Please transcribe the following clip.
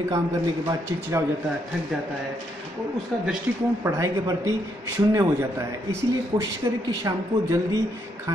काम करने के बाद चिड़चिड़ा हो जाता है, थक जाता है और उसका दृष्टिकोण पढ़ाई के प्रति शून्य हो जाता है। इसीलिए कोशिश करें कि शाम को जल्दी खाना।